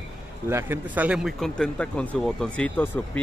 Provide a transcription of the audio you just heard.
La gente sale muy contenta con su botoncito, su pin.